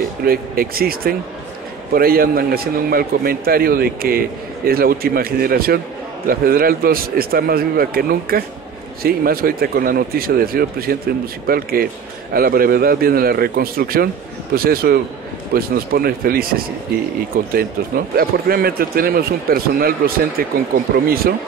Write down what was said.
Existen, por ahí andan haciendo un mal comentario de que es la última generación. La Federal 2 está más viva que nunca, sí, más ahorita con la noticia del señor presidente municipal que a la brevedad viene la reconstrucción, pues eso pues nos pone felices y contentos, ¿no? Afortunadamente tenemos un personal docente con compromiso.